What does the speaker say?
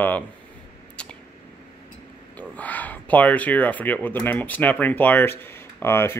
Pliers here. I forget what the name of snap ring pliers. If